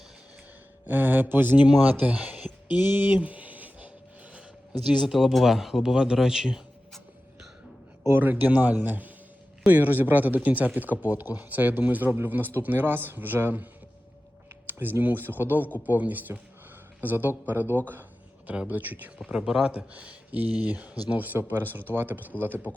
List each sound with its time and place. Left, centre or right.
0.9 s speech: right
2.8 s a sound: right
5.0 s speech: centre
8.0 s speech: right
14.7 s speech: right
18.4 s speech: centre
18.7 s speech: right
19.3 s speech: centre
19.7 s speech: centre